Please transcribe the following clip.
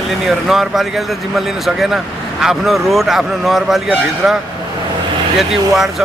लिने नगरपालिकाले त जिम्मा लिन सकेन। आफ्नो रोड आफ्नो नगरपालिकाभित्र यति वार्ड छ।